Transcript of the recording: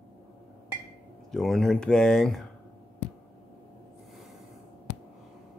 Doing her thing.